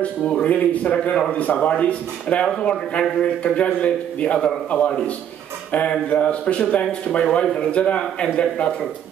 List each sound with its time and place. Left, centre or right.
0.0 s a man's voice: left